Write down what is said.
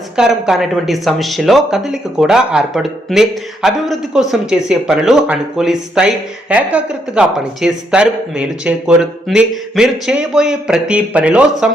పరిష్కారం కానటువంటి సమస్యలో కదలిక కూడా ఏర్పడుతుంది. అభివృద్ధి కోసం చేసే పనులు అనుకూలిస్తాయి. ఏకాగ్రతగా పనిచేస్తారు. మేలు చేకూరుతుంది. మీరు చేయబోయే ప్రతి పనిలో.